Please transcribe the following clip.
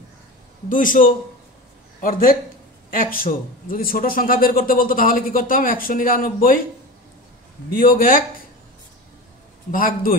200, অর্ধেক 100। যদি ছোট সংখ্যা বের করতে বলতো তাহলে কি করতাম, 199 বিয়োগ 1 ভাগ 2।